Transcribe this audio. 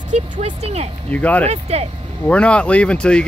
Keep twisting it. You got it. Twist it. We're not leaving till you